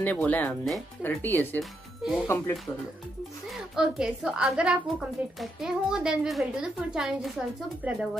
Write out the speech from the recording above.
ने बोला है हमने 30 है सिर्फ, वो कंप्लीट कर लो। ओके, सो अगर आप वो कंप्लीट करते हो then we will do the food challenges also brother.